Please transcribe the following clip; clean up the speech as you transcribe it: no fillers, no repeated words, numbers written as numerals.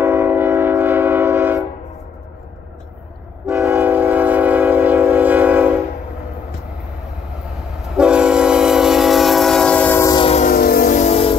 (no speech)